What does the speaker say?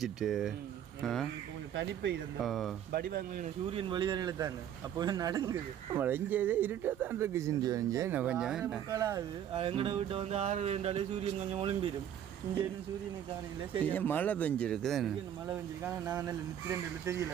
கொஞ்சம் தனிப்பை வடிவாங்க சூரியன் வழிவரையில தானே அப்போ நடுங்குது. இங்கே இதே இருட்டாக தான் இருக்கு சிந்தி. இங்கே என்ன கொஞ்சம் முக்காலாது. எங்கட வீட்டை வந்து 6 ரெண்டாலே சூரியன் கொஞ்சம் ஒளிம்பிடும். இங்கே இன்னும் சூரியனை காணையில. சரி, மழை பெஞ்சிருக்குது. மழை பெஞ்சிருக்கு. ஆனால் நான் நல்ல நித்திரண்டு தெரியல.